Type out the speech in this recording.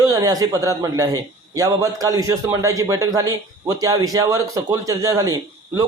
जाणे असे पत्रात म्हटले आहे. याबाबत काल विश्वस्त मंडळाची बैठक झाली व त्या विषयावर सखोल चर्चा झाली.